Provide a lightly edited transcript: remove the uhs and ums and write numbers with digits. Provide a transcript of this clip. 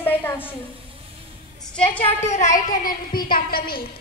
By Tashi. Stretch out your right hand and repeat after me.